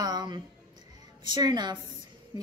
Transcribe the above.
Sure enough,